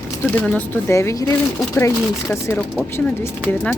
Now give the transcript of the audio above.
199 гривень, українська сирокопчена 219.